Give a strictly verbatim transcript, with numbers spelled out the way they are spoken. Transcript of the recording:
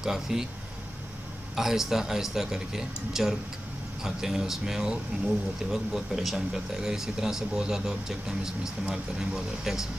काफ़ी आहिस्ता आहिस्ता करके जर्क आते हैं उसमें, वो मूव होते वक्त बहुत परेशान करता है। अगर इसी तरह से बहुत ज़्यादा ऑब्जेक्ट हम इसमें इस्तेमाल कर रहे हैं, बहुत ज़्यादा टेक्स्ट।